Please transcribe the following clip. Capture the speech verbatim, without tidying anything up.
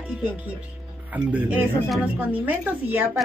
Y jengibre. Ándele. Esos son los condimentos y ya para